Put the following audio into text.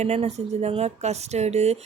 என்னென்ன செஞ்சுருந்தாங்க? கஸ்டர்டு.